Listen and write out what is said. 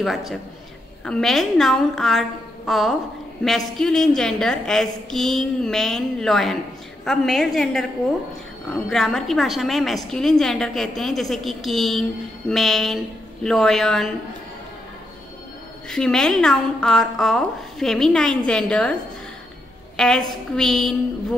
वाचक। Male noun are of masculine gender as king, man, lion. अब male gender को grammar की भाषा में मैस्कुलिन जेंडर कहते हैं, जैसे कि king, man, lion. Female noun are of feminine genders as queen,